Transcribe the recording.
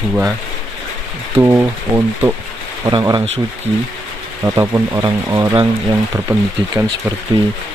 Gua itu untuk orang-orang suci ataupun orang-orang yang berpendidikan seperti